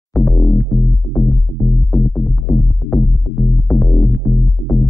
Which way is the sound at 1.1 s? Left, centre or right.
Left.